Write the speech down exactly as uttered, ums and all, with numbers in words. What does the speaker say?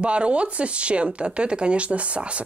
Бороться с чем-то, то это, конечно, Сассекс.